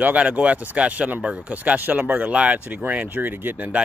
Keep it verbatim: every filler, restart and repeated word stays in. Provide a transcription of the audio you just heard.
Y'all got to go after Scott Shellenberger because Scott Shellenberger lied to the grand jury to get an indictment.